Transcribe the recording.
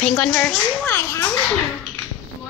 Pink one first. I had it.